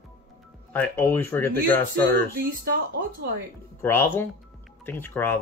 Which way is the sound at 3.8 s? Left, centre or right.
Centre.